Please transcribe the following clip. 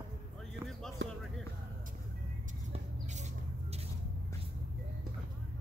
Oh, you need muffler right here.